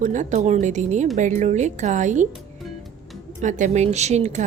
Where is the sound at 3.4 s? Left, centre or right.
Right.